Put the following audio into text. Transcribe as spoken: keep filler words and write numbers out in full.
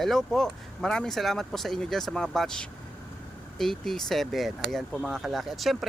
Hello po. Maraming salamat po sa inyo dyan sa mga batch eighty-seven. Ayan po mga kalaki. At syempre,